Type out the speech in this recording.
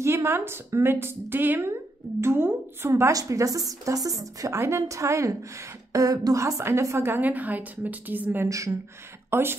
Jemand, mit dem du zum Beispiel, das ist für einen Teil, du hast eine Vergangenheit mit diesem Menschen. Euch